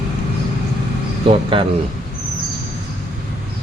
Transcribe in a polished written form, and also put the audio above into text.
ตัวกัน